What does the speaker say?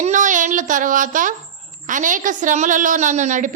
ఎన్నో ఏండ్ల తర్వాత అనేక శ్రమలలో నన్ను.